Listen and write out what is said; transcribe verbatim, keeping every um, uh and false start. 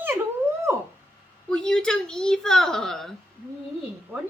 รู้ Well, you don't either. มีโอ้